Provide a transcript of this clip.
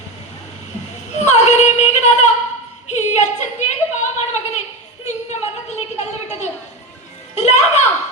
മകനെ മേഘനാഥ, ഈ അച്ഛന്റെ ഏത് പാവമാണ് മകനെ നിന്നെ മരണത്തിലേക്ക് തള്ളിവിട്ടത്? രാമ!